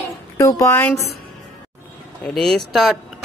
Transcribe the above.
2 points. Ready, start.